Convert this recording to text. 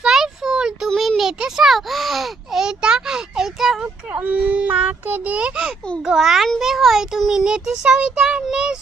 ফুল তুমি নিতে চাও? এটা এটা মাকে দিয়ে গান বের হয়, তুমি নিতে চাও? এটা।